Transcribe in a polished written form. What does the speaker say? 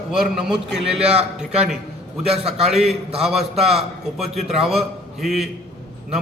वर नमूद केलेल्या ठिकाणी उद्या सकाळी 10 वाजता उपस्थित राहावं ही.